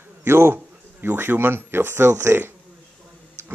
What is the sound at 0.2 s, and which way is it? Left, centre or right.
Speech, right.